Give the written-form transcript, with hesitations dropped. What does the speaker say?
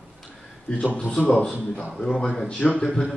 이 좀 부서가 없습니다. 왜 그런가 하니까 지역 대표님.